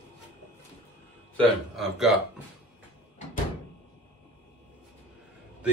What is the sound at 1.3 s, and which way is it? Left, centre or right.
Speech, centre.